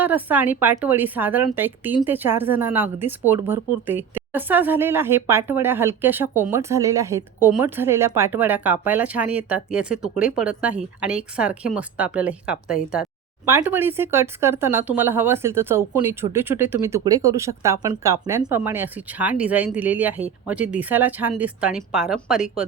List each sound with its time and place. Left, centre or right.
0.0 s speech: centre